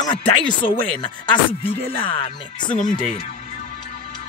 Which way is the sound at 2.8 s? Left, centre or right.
Left.